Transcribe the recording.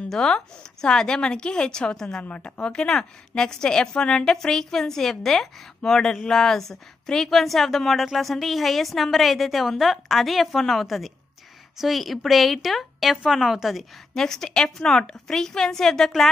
ఉందో సో అదే మనకి హెచ్ అవుతుంది అనమాట. ఓకేనా? నెక్స్ట్ F1 అంటే frequency of the modal class. Frequency of the modal class అంటే ఈ హైయెస్ట్ నెంబర్ ఏదైతే ఉందో అది F1 అవుతుంది. సో ఇప్పుడు 8 F1 అవుతుంది. Next F naught, frequency of the class.